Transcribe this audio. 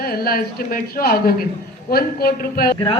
ಎಲ್ಲ ಎಸ್ಟಿಮೇಟ್ಸು ಆಗೋಗಿದೆ. 1 ಕೋಟಿ ರೂಪಾಯಿ. ಗ್ರಾಮ.